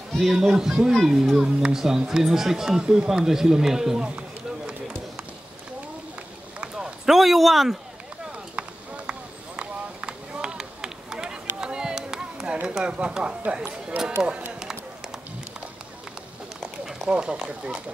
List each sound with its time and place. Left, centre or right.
0.2 s speech: centre
7.1 s speech: centre
8.5 s run: right
12.6 s speech: centre
16.6 s speech: centre